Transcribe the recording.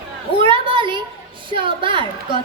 ওরা বলে সবার কথা।